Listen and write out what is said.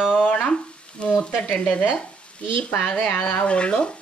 നല്ലോണം മൂത്തിട്ടുണ്ട്. ഇത് ഈ പാകമാകാവുള്ളൂ.